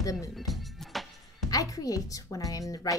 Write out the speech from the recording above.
The mood. I create when I am in the right